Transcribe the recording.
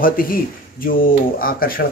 बहुत ही जो आकर्षण।